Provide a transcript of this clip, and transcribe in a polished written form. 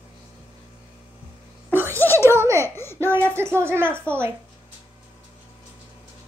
What are you doing it? No, you have to close your mouth fully.